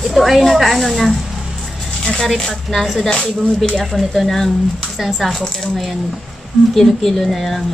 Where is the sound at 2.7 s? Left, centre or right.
Centre.